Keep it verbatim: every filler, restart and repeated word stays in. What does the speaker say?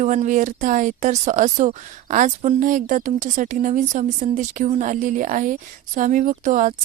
जीवन व्यर्थ आहे. तर असो, आज पुन्हा एकदा तुमच्यासाठी नवीन स्वामी संदेश घेऊन आलेली आहे. स्वामी भक्तो, आज.